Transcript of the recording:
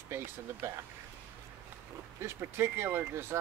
Space in the back. This particular design.